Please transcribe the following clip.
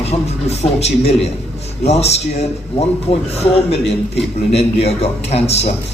140 million. Last year, 1.4 million people in India got cancer.